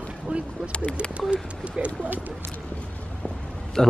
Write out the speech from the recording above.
Ой, господи, какая классная.